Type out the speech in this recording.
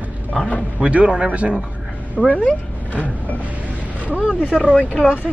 I don't know. We do it on every single car. Really? Yeah. Oh, dice Rubén que lo hacen.